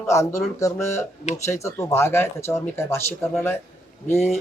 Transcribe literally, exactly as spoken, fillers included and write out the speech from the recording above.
आंदोलन करणं लोकशाहीचा तो भाग आहे, त्याच्यावर मी काय भाष्य करणार नाही. मी.